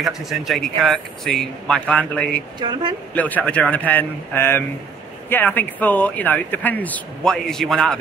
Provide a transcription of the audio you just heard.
Hutchinson, JD Kirk, seen Michael Anderle. Joanna Penn. Little chat with Joanna Penn. Yeah, I think for, you know, it depends what it is you want out of